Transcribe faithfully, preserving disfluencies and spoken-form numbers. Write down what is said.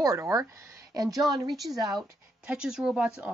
Corridor, and John reaches out, touches Robot's arm.